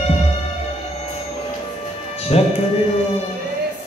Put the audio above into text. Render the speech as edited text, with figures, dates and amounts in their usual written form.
Chacarera.